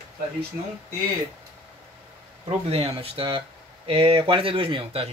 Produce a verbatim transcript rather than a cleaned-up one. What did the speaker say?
Pra gente não ter problemas, tá? É quarenta e dois mesmo, tá, gente?